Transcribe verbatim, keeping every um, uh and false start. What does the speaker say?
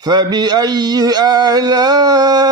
فبأي آلاء.